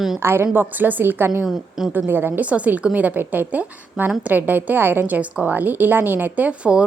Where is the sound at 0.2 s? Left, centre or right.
Right.